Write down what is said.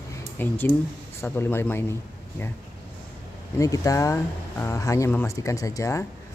engine 155 ini ya. Ini kita hanya memastikan saja.